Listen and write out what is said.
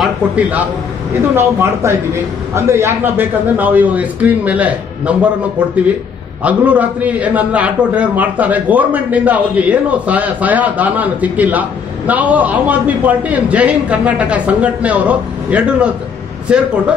ಮಾಡಿಕೊಟ್ಟಿಲ್ಲ. ಇದು ನಾವು ಮಾಡ್ತಾ ಇದ್ದೀವಿ. ಅಂದ್ರೆ ಯಾರನ್ನ ಬೇಕಂದ್ರೆ ನಾವು ಇವಾಗ ಸ್ಕ್ರೀನ್ ಮೇಲೆ ನಂಬರನ್ನು ಕೊಡ್ತೀವಿ. ಹಗಲು ರಾತ್ರಿ ಏನಂದ್ರೆ ಆಟೋ ಡ್ರೈವರ್ ಮಾಡ್ತಾರೆ. ಗೌರ್ಮೆಂಟ್ನಿಂದ ಅವ್ರಿಗೆ ಏನು ಸಹಾಯ ದಾನ ಸಿಕ್ಕಿಲ್ಲ. ನಾವು ಆಮ್ ಆದ್ಮಿ ಪಾರ್ಟಿ, ಜೈ ಹಿಂದ್ ಕರ್ನಾಟಕ ಸಂಘಟನೆಯವರು ಎರಡನ್ನೂ ಸೇರ್ಕೊಂಡು.